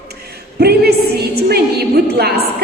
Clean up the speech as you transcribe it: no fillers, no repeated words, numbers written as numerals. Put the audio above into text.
Принесіть мені, будь ласка,